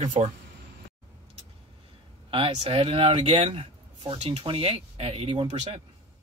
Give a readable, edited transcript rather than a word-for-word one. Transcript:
For. All right, so heading out again, 1428 at 81%.